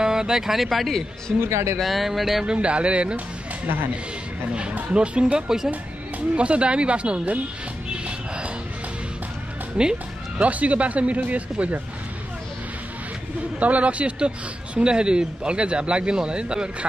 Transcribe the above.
दाइ खाने पार्टी सुँगुर काटेर ड्याम ड्याम ढालेर हेर्नु। ल खाने। नोट सुङ त पैसा कस्तो दामी बास्ना हुन्छ नि। नि रक्सीको बास्ना मिठो कि यसको पैसा? तपाईँलाई रक्सी यस्तो सुन्दाखेरि हल्का झ्याप लाग्दैन होला नि तपाईँहरू।